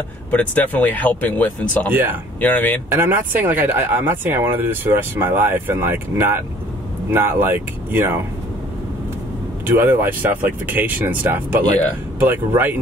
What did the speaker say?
but it's definitely helping with insomnia. Yeah. You know what I mean? And I'm not saying like I'm not saying I want to do this for the rest of my life and like not like, you know, do other life stuff like vacation and stuff, but like right